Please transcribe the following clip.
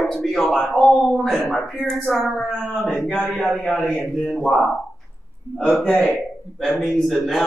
To be on my own and my parents aren't around and yada, yada, yada, and then wow. Okay, that means that now